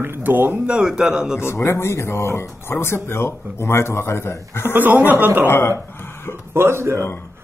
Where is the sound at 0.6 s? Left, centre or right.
Centre.